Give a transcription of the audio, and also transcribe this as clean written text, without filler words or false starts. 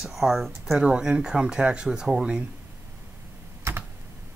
Our federal income tax withholding.